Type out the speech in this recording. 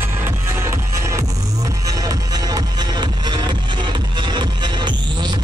(no speech)